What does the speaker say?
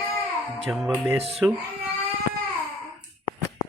જમવા બેસશું.